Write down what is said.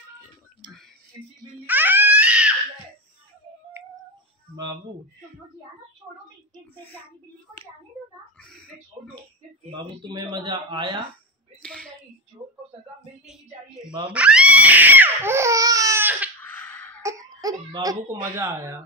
बाबू, बाबू तुम्हें मजा आया? बाबू, बाबू को मजा आया।